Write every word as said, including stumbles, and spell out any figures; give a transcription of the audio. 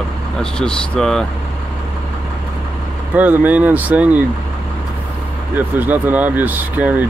That's just uh, part of the maintenance thing. You, if there's nothing obvious you can't really